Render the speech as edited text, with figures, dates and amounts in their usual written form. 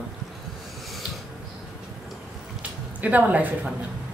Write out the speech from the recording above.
এটা আমার লাইফের ফান্ডা।